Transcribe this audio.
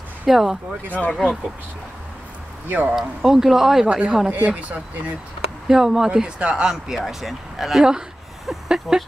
Joo. Nämä on rokoksia. Joo. On kyllä aivan ihanat. Eevis otti nyt Joo, mä otin. Oikeastaan ampiaisen. Älä. Joo.